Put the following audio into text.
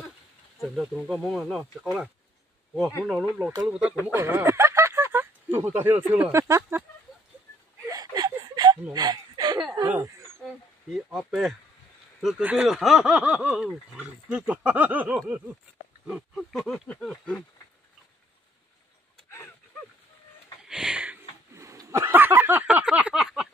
Txawm nrog tus hluas nkauj Hmoob no noj txiv qaub na. Ua hnub no lub laus tag lub puas tab kuv muab koj na. Lub puas tab thiab los xwb los. Ib ob peb.